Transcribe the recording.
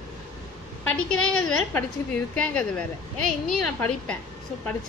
படிக்கிறேங்கிறது வேறு, படிச்சுக்கிட்டு இருக்கேங்கிறது வேறு. ஏன்னா இன்னியும் நான் படிப்பேன். ஸோ படிச்சு.